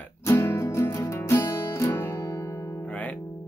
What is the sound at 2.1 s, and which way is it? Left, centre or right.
Music, left.